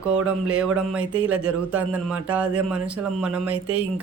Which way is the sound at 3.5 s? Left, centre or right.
Right.